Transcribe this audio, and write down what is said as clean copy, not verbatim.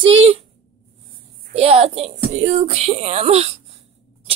See? Yeah, I think you can.